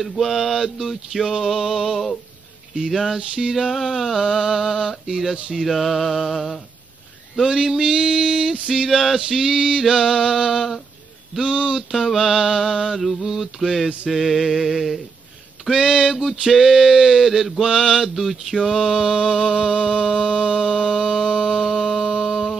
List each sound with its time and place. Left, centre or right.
0.2 s a sound: centre
1.6 s male singing: centre
3.2 s male singing: right
3.5 s a sound: centre
4.2 s male singing: centre
5.6 s a sound: centre
7.4 s male singing: centre
11.4 s male singing: right
11.9 s male singing: centre
14.0 s a sound: centre
15.7 s male singing: right
16.2 s male singing: centre
18.1 s music: centre